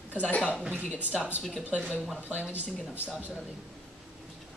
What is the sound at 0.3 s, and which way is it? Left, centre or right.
Speech, left.